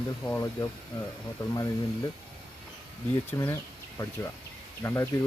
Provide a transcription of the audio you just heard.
College of hotel മാനേജ്മെൻറ്റിൽ BHMന് പഠിച്ചതാണ്. 2020.